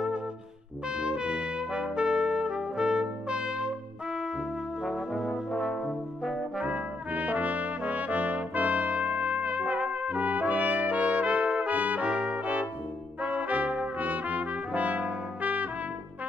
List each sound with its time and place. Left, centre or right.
0.8 s trumpet: right
4.8 s brass instrument: centre
6.6 s trumpet: right
12.1 s brass instrument: right
13.2 s trumpet: right